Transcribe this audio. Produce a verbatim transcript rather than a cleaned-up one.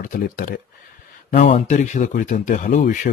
ಮಾಡ್ತಲಿರ್ತಾರೆ. ನಾವು ಅಂತರಿಕ್ಷದ ಕುರಿತಂತೆ ಹಲವು ವಿಷಯ.